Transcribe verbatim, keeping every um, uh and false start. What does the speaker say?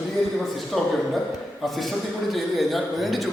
ശുദ്ധീകരിക്കുന്ന സിസ്റ്റമൊക്കെ ഉണ്ട്. ആ സിസ്റ്റത്തിൽ കൂടി ചെയ്ത് കഴിഞ്ഞാൽ മേടിച്ചു.